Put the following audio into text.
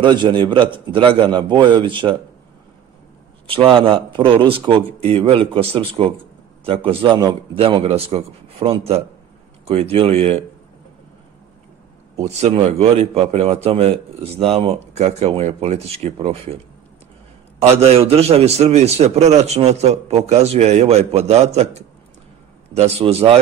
Rođeni brat Dragana Bojovića, člana proruskog i velikosrpskog takozvanog demografskog fronta koji djeluje u Crnoj Gori, pa prema tome znamo kakav mu je politički profil. A da je u državi Srbiji sve proračunato, pokazuje i ovaj podatak da su u